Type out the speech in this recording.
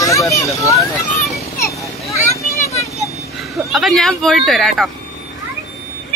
അപ്പൊ ഞാൻ പോയിട്ട് വരാം കേട്ടോ.